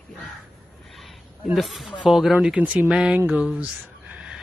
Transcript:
In the foreground you can see mangoes.